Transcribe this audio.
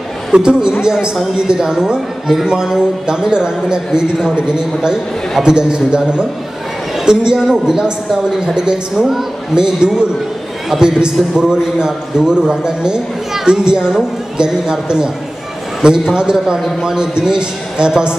උතුරු ඉන්දියානු සංගීතයට අනුව නිර්මාණය වූ දමිළ රංගනයක් වේදිකාවට ගෙනීමටයි අපි දැන් සූදානම. ඉන්දියානු විලාසිතාවලින් හැඩගැස්වුණු මේ දූවරු අපේ බ්‍රිස්බන් පුරවරේ ඉන්න දූවරු රඟන්නේ ඉන්දියානු ගැමි නර්තනයක්. මෙහි පාද රටා නිර්මාණය දිනේෂ් ඈපස්.